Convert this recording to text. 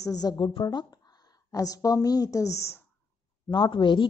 Is a good product. As per me, it is not very.